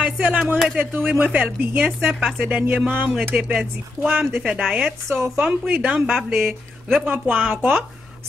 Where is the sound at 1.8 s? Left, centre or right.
Centre.